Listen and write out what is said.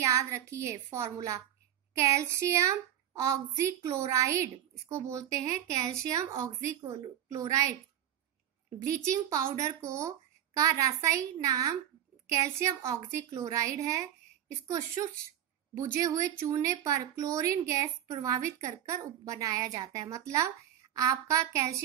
याद रखिए formula, calcium oxychloride, इसको बोलते हैं calcium oxychloride. Bleaching powder को का रासायनिक नाम कैल्शियम ऑक्सीक्लोराइड है। इसको शुष्क बुझे हुए चूने पर क्लोरीन गैस प्रभावित कर कर बनाया जाता है। मतलब आपका कैल्शियम।